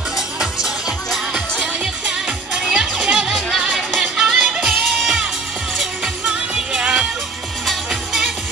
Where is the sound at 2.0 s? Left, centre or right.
Centre.